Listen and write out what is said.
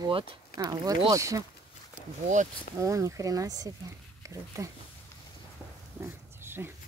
Вот. А, вот еще. Вот. О, ни хрена себе. Круто. На, держи.